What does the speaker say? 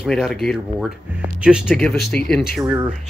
Made out of gatorboard, just to give us the interior